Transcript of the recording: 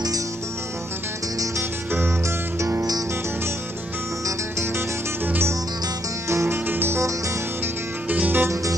(no speech)